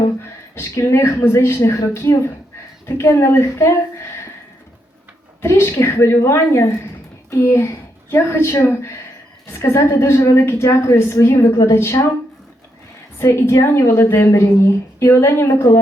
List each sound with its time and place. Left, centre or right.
0.5 s a woman's voice: left
5.4 s a woman's voice: left
13.1 s a woman's voice: left